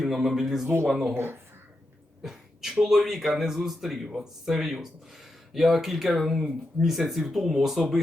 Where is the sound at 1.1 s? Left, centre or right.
Right.